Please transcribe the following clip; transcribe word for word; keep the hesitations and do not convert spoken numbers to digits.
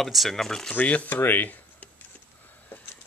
Robinson, number three of three.